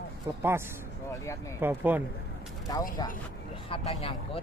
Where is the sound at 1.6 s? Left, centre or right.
Centre.